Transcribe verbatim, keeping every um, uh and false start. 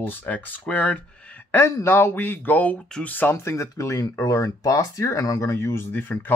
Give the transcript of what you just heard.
X squared. And now we go to something that we learned past year, and I'm gonna use a different color.